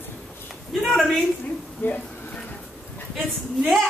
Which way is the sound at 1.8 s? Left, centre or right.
Left.